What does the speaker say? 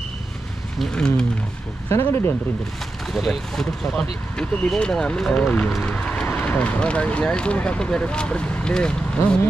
Sana kan udah dianterin tadi. Itu satu. Itu bini udah ngambil. Oh iya. Oh, ini aja dulu satu biar pergi deh.